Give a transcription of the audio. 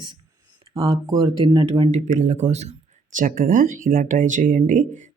ఆకుకూర తిన్నటువంటి పిల్లల కోసం చక్కగా ఇలా ట్రై చేయండి.